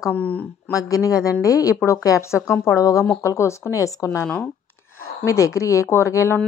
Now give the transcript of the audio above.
మగ్గింది కదండి. ఇప్పుడు క్యాప్సికమ్ పొడవుగా ముక్కలు కోసుకుని వేసుకున్నాను. మీ దగ్గర ఏ కూరగాయలు ఉన్నా.